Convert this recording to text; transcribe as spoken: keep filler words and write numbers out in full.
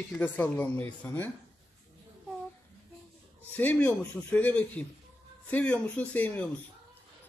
Şekilde sallanmayı sana. Sevmiyor musun? Söyle bakayım. Seviyor musun, sevmiyor musun?